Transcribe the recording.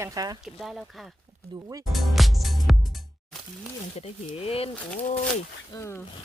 ยังคะ เก็บได้แล้วค่ะ ดูอุ้ย มันจะได้เห็น โอ้ย เออ